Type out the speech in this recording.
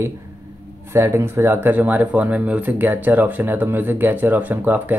settings पे जाकर जो हमारे फ़ोन में music gesture option है तो music gesture option को आप